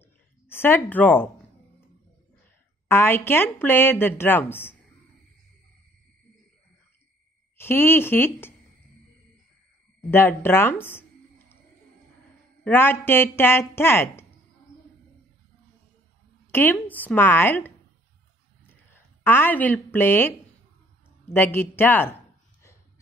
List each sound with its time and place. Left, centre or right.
0.5 s a woman's voice: centre
2.9 s a woman's voice: centre
7.5 s a woman's voice: centre
10.1 s speech: centre
12.6 s a woman's voice: centre
16.5 s a woman's voice: centre